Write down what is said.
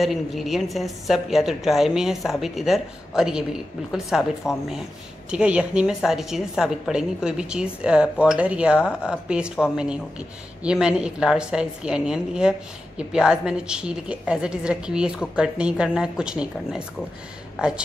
Ingredients हैं सब या तो ड्राई में है साबित इधर, और ये भी बिल्कुल साबित फॉर्म में है, ठीक है। यखनी में सारी चीज़ें साबित पड़ेंगी, कोई भी चीज़ पाउडर या पेस्ट फॉर्म में नहीं होगी। ये मैंने एक लार्ज साइज़ की अनियन ली है। ये प्याज मैंने छील के as it is रखी हुई है, इसको कट नहीं करना है, कुछ नहीं करना है इसको। अच्छा।